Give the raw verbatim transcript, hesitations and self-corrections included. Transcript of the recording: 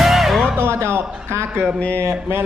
โอ้ตัวเจ้าค่าเกิบนี่แม่น.